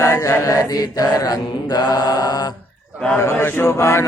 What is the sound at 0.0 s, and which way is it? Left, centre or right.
Chant, left.